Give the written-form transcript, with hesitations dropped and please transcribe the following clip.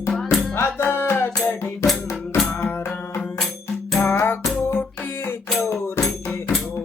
ಪಾದ ಜಡಿ ಬಂಗಾರ, ಬಾಗೋಟಿ ಚೌರಿಗೆ.